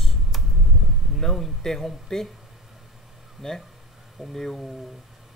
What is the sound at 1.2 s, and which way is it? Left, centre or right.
Speech, centre.